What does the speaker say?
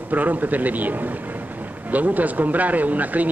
Prorompe per le vie, dovuta a sgombrare una clinica.